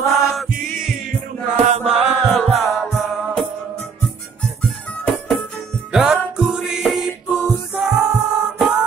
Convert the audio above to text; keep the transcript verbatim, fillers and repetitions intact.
Laki nunga malala. Dakuripu sama.